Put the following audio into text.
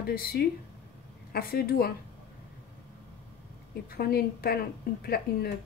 Dessus, à feu doux, hein. Et prenez une